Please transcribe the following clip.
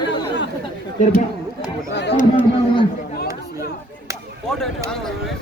சரிப்பா. வாங்க, வாங்க, வாங்க, வாங்க.